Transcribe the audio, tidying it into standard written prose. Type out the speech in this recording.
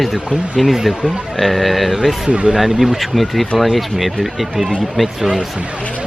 De kum, deniz de kum ve sığ, böyle hani 1,5 metreyi falan geçmiyor. Epey, epey bir gitmek zorundasın.